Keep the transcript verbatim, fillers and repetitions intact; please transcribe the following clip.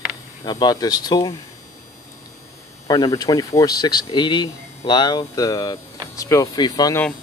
I bought this tool, part number twenty-four six eighty, Lisle, the spill-free funnel.